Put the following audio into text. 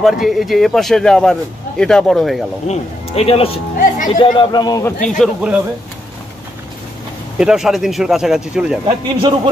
আবার যে এই যে এ পাশে আবার এটা বড় হয়ে গেল। এটা হলো আপনার মনে করেন 300-র উপরে হবে। এটাও 350-র কাছাকাছি চলে যাবে। হ্যাঁ, 300-র উপরে।